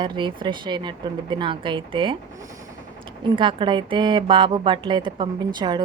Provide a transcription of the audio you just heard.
Refresh అయినట్టుండిద్ది నాకైతే. ఇంకా అక్కడైతే బాబు బట్టలు అయితే పంపించాడు.